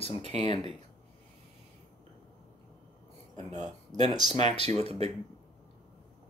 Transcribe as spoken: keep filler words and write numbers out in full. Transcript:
Some candy. And uh, then it smacks you with a big